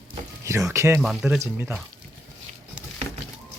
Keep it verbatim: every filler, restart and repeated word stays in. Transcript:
이렇게 만들어집니다.